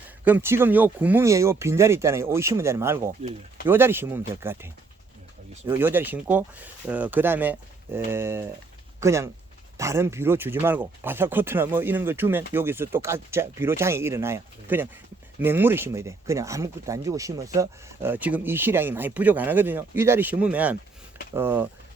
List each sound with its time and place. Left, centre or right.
0.3 s speech: centre
3.7 s speech: centre